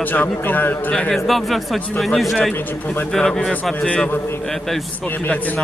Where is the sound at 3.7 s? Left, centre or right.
Left.